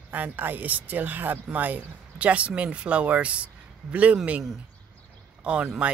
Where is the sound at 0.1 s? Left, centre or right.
Right.